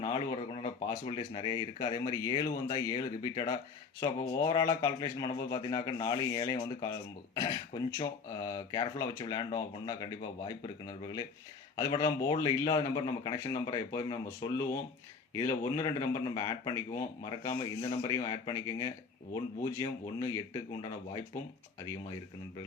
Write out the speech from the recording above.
4 வர்றதுக்கு உண்டான பாசிபிலிட்டிஸ் நிறைய இருக்குது. அதே மாதிரி 7 வந்தால் 7 ரிப்பீட்டடாக. ஸோ அப்போ ஓவராலாக கால்குலேஷன் பண்ணும்போது பார்த்தீங்கன்னாக்கா 4 7 வந்து கொஞ்சம் கேர்ஃபுல்லாக வச்சு விளையாண்டோம் அப்படின்னா கண்டிப்பாக வாய்ப்பு இருக்குது நண்பர்களே. அது மட்டும் தான் போர்டில் இல்லாத நம்பர் நம்ம கனெக்ஷன் நம்பரை எப்போதுமே நம்ம சொல்லுவோம். இதில் 1 2 நம்பர் நம்ம ஆட் பண்ணிக்குவோம். மறக்காமல் இந்த நம்பரையும் ஆட் பண்ணிக்கோங்க. 1 0 1 8க்கு உண்டான வாய்ப்பும் அதிகமாக இருக்குது நண்பர்களே.